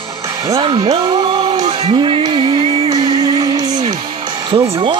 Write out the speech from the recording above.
I know what it means to.